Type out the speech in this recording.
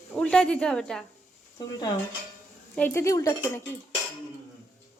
উল্টায় দিতে হবে এটা। উল্টাও। এইটা দিয়ে উল্টাচ্ছে নাকি?